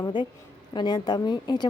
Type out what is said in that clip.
आणि आता मी ह्याच्या.